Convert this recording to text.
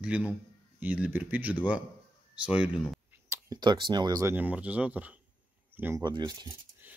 Длину и для BRP G2 свою длину. Итак, снял я задний амортизатор пневмоподвески.